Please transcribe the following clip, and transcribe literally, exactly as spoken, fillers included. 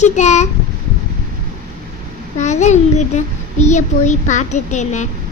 வரங்கிட்ட விய போய் பார்த்துட்டேனே.